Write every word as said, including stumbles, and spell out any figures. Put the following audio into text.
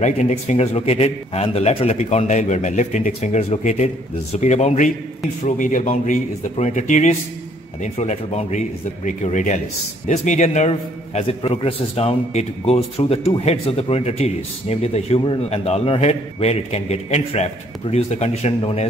Right index finger is located, and the lateral epicondyle where my left index finger is located. This is the superior boundary. Inferomedial boundary is the pronator teres, and the inferolateral boundary is the brachioradialis. This median nerve, as it progresses down, it goes through the two heads of the pronator teres, namely the humeral and the ulnar head, where it can get entrapped to produce the condition known as